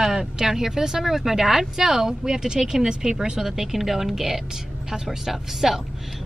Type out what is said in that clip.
down here for the summer with my dad. So we have to take him this paper so that they can go and get passport stuff. So